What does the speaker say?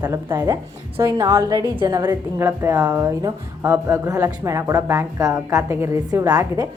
ತಲುಪ್ತಾ ಇದೆ. ಸೊ ಇನ್ನು ಆಲ್ರೆಡಿ ಜನವರಿ ತಿಂಗಳ ಏನು ಗೃಹಲಕ್ಷ್ಮಿ ಹಣ ಕೂಡ ಬ್ಯಾಂಕ್ ಖಾತೆಗೆ ರಿಸೀವ್ಡ್ ಆಗಿದೆ.